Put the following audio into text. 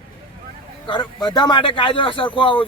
બધા માટે કાયદો સરખો આવવો.